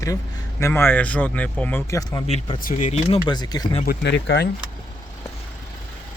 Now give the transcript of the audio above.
Немає жодної помилки, автомобіль працює рівно, без яких-небудь нарікань.